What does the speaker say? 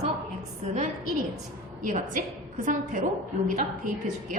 X는 1이겠지. 이해갔지? 그 상태로 여기다 대입해줄게요.